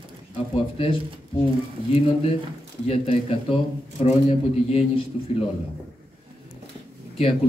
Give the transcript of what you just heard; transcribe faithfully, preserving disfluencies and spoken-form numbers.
Από αυτές που γίνονται για τα εκατό χρόνια από τη γέννηση του Φιλόλαου. Και